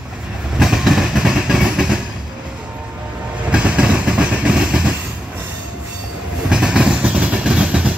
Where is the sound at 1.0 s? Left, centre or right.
Centre.